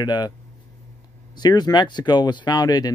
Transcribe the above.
Sears Mexico was founded in